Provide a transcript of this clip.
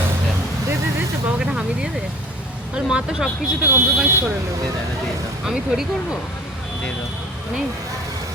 দে দে দে, তোর বাবাকে একটা হামি দিয়ে দে। আর মা তো সব কিছুতে কম্প্রোমাইজ করে নেবে। দিয়ে দাও, দিয়ে দাও। আমি থোড়ি করবো। দিয়ে দাও। নেই।